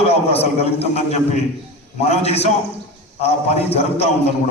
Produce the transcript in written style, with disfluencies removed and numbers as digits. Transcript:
అవకాశాలు కలుగుతుందని చెప్పి మనం చేసాం. ఆ పని జరుగుతూ ఉందని కూడా.